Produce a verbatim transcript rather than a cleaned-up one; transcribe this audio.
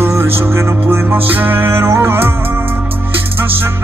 Eso que no pudimos hacer, oh, oh. No sé.